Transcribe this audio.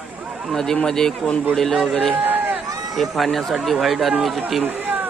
नदीमध्ये कोण बुडेले वगैरे हे पाहण्यासाठी व्हाईट आर्मीची टीम.